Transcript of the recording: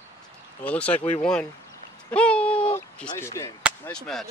Well, it looks like we won. Just kidding. Nice game. Nice match.